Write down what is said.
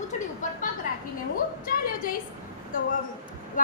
પૂંછડી ઉપર પગ રાખીને હું ચાલ્યો જઈશ. તો.